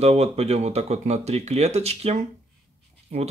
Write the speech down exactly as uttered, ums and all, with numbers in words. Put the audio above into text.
Да вот пойдем вот так вот на три клеточки. Вот.